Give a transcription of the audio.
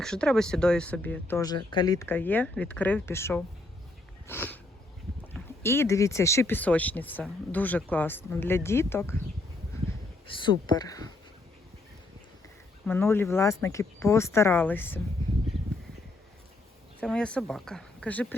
Якщо треба, сюди собі теж калітка є, відкрив, пішов. І дивіться, ще пісочниця. Дуже класно для діток. Супер. Минулі власники постаралися. Це моя собака. Кажи.